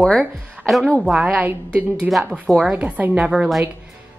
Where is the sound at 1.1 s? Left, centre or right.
Centre.